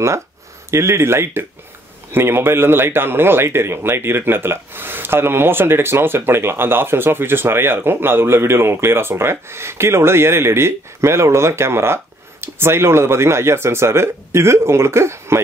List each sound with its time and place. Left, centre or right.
0.7 s a man's voice: right